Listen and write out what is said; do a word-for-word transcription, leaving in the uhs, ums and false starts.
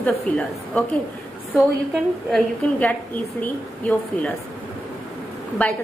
The fillers. Okay, so you can uh, you can get easily your fillers by the.